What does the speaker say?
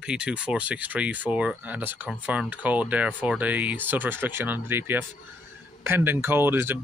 P24634, and that's a confirmed code there for the soot restriction on the DPF. Pending code is the